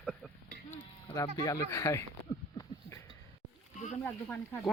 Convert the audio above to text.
রাব্বি আলু খায়।